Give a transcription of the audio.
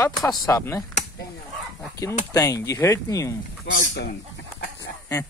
Já sabe, né? Tem não. Aqui não tem, de jeito nenhum. Faltando.